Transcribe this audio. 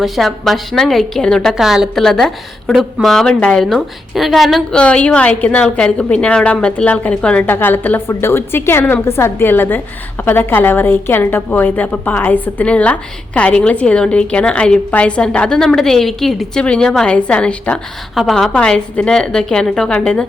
പക്ഷെ ഭക്ഷണം കഴിക്കായിരുന്നു കേട്ടോ. കാലത്തുള്ളത് ഇവിടെ ഉപ്മാവ് ഉണ്ടായിരുന്നു. കാരണം ഈ വായിക്കുന്ന ആൾക്കാർക്കും പിന്നെ അവിടെ അമ്പലത്തിലെ ആൾക്കാർക്കുമാണ് കേട്ടോ കാലത്തുള്ള ഫുഡ്. ഉച്ചയ്ക്കാണ് നമുക്ക് സദ്യ ഉള്ളത്. അപ്പോൾ അത് കലവറയ്ക്കാണ് കേട്ടോ പോയത്. അപ്പോൾ പായസത്തിനുള്ള കാര്യങ്ങൾ ചെയ്തുകൊണ്ടിരിക്കുകയാണ്. അരിപ്പായസം ഉണ്ട്. അത് നമ്മുടെ ദേവിക്ക് ഇടിച്ച് പിഴിഞ്ഞ പായസമാണ് ഇഷ്ടം. അപ്പോൾ ആ പായസത്തിന്റെ ഇതൊക്കെയാണ് കേട്ടോ കണ്ടത്.